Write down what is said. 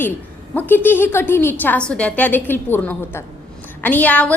मग कितीही कठीण इच्छा असू द्या, त्या देखील पूर्ण होतात. आणि यावर.